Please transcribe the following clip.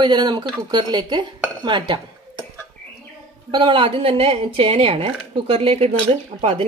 ഇതിനെ നമുക്ക് കുക്കറിലേക്ക് മാറ്റാം. അപ്പോൾ നമ്മൾ ആദ്യം തന്നെ ചേനയാണ് കുക്കറിലേക്ക് ഇടുന്നത്. അപ്പോൾ അതിന്